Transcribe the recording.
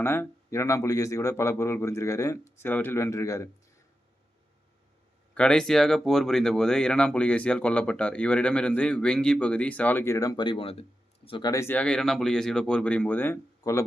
இரண்டாம் புலிகேசி கூட பல போர்கள் புரிஞ்சிருக்காரு, சிலவற்றில் வென்றிருக்காரு. கடைசியாக போர் புரிந்த போது இரண்டாம் புலிகேசியால் கொல்லப்பட்டார். இவரிடமிருந்து வெங்கி பகுதி சாளுக்கியரிடம் பறிபோனது. ஸோ கடைசியாக இரண்டாம் புலிகேசியோட போர் புரியும் போது.